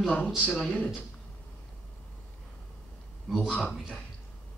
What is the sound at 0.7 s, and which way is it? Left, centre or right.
Speech, centre.